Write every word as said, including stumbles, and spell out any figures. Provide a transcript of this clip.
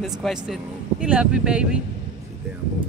This question. You love me, baby? Sí, te amo.